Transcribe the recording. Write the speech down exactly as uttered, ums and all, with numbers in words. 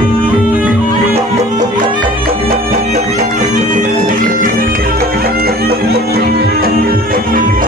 (no speech)